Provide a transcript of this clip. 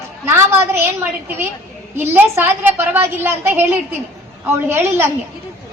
ನಾವಾದ್ರೆ ಏನ್ ಮಾಡಿರ್ತೀವಿ, ಇಲ್ಲೇ ಸಾದ್ರೆ ಪರವಾಗಿಲ್ಲ ಅಂತ ಹೇಳಿರ್ತೀವಿ. ಅವಳು ಹೇಳಿಲ್ಲ ಹಂಗೆ.